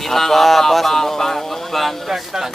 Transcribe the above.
Apa semua. Ngeban terus.